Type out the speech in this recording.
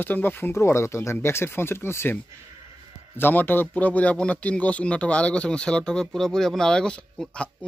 বা ফোন করে অর্ডার করতে পারেন। দেখেন back side front side কিন্তু সেম। জামাটা হবে পুরোপুরি আপনার 3 গজ, উন্নাটা হবে 2.5 গজ এবং সেলারটা হবে পুরোপুরি আপনার 2.5 গজ।